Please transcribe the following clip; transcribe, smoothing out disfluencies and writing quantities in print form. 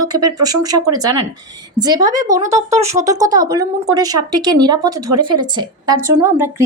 পদক্ষেপের প্রশংসা করে জানান, যেভাবে বন দপ্তর সতর্কতা অবলম্বন করে সাপটিকে নিরাপদে ধরে ফেলেছে তার জন্য আমরা।